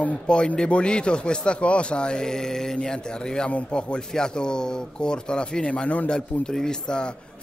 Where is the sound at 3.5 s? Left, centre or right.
Left.